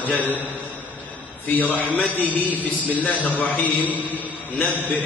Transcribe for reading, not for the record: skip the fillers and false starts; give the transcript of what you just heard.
وجل في رحمته في اسم الله الرحيم: نبئ.